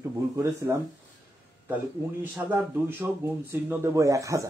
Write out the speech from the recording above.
একটু ভুল করেছিলাম, তাহলে 19,200 গুণ চিহ্ন দেবো 1000।